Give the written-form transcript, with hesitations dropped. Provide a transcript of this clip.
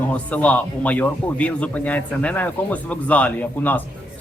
Села у Майорку. Він зупиняється не на якомусь вокзалі, як у нас.